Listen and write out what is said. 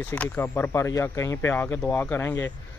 किसी की कब्र पर या कहीं पे आके दुआ करेंगे।